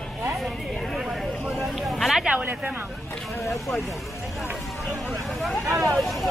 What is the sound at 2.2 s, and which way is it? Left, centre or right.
Speech, right.